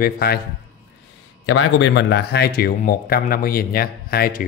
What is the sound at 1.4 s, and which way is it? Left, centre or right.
A man's voice, left.